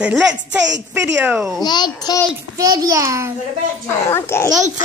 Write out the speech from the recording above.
Let's take video. Let's take video. Let's.